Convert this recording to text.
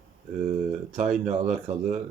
Tayinle alakalı.